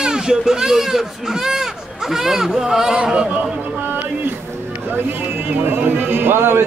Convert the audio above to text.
אלישע בן יוסף צבי. וואלה.